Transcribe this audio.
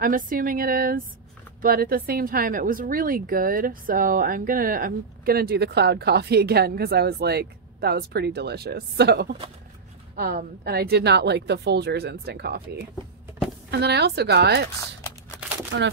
I'm assuming it is, but at the same time, it was really good. So I'm gonna do the Cloud Coffee again because I was like, that was pretty delicious. So, and I did not like the Folgers instant coffee. And then I also got, I don't know if